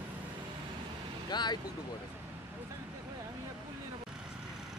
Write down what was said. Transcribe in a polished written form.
कहाँ आइपुग्नु भयो? हामी यहाँ पुलनिर।